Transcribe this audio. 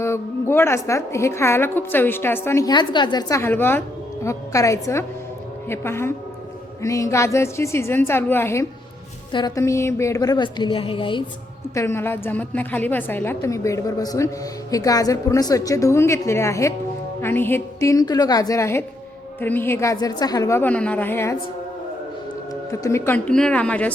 गोड असतात. हे खायला खूप चविष्ट असतं आणि ह्याच गाजरचा हलवा करायचं. हे पहा, आणि गाजरची सीझन चालू आहे. तर आता मी बेडवर बसलेली आहे गाईज, तर मला जमत नाही खाली बसायला, तर मी बेडवर बसून हे गाजर पूर्ण स्वच्छ धुवून घेतलेले आहेत आणि हे 3 किलो गाजर आहेत. तर मी हे गाजरचा हलवा बनवणार आहे आज. तर तुम्ही कंटिन्यू राहा माझ्या.